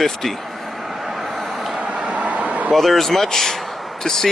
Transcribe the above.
50. While there is much to see